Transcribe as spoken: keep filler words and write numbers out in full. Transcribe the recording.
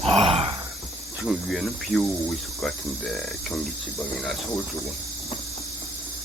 아, 지금 위에는 비 오고 있을 것 같은데 경기 지방이나 서울 쪽은.